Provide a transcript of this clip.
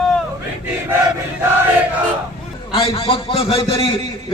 आयज फक्त खंय तरी.